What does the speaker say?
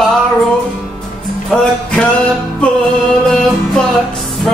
Borrow a couple of bucks.